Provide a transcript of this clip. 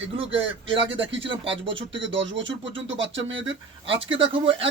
এগুলোকে এর আগে দেখিয়েছিলাম 5 বছর থেকে 10 বছর পর্যন্ত বাচ্চা মেয়েদের। আজকে দেখাবো।